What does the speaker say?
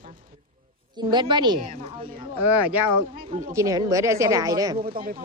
กินเบิดบ่นี่ เอออย่าเอากินให้มันเบิดเด้อเสียดายเด้อ ลูกไม่ต้องไป